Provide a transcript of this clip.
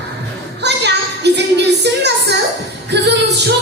Hocam bizim Gülsüm nasıl? Kızınız çok